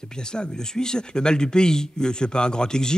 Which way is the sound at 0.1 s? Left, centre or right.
Centre.